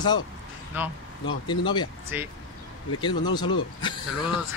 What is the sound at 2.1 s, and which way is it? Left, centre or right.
Speech, centre.